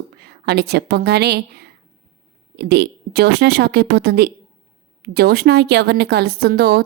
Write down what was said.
అని చెప్పంగానే ఇది జ్యోత్స్న షాక్ అయిపోతుంది. జ్యోత్స్న ఎవరిని కలుస్తుందో.